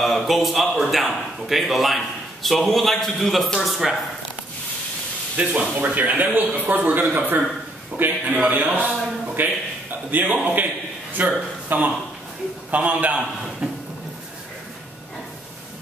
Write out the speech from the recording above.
Goes up or down, okay, the line. So who would like to do the first graph? This one over here. And then we'll, of course, we're going to confirm. Okay, anybody else? Okay, Diego? Okay, sure, come on. Come on down.